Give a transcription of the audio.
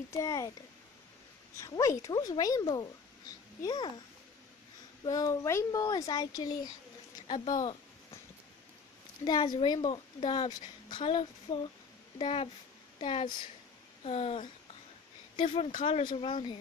Dead. Wait, who's Rainbow? Yeah. Well, Rainbow is actually about that has rainbow, that has colorful, that has different colors around him.